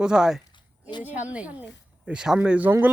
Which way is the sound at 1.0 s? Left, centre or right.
Right.